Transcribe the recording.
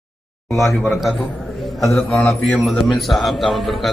वबरकातुहू। हज़रत मौलाना PM Muzammil साहब दामत बरकात।